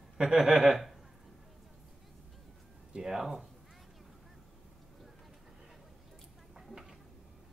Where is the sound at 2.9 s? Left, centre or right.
Centre.